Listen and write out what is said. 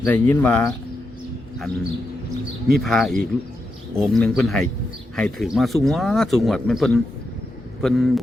ได้ยินว่า อัน มีพระอีก องค์หนึ่งเพิ่นให้ถืกมาซุงวดซุงวดแม่นเพิ่น